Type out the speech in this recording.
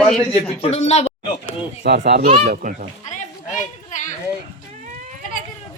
Sir sir చూడట్లేదు, ఒక్క నిమిషం.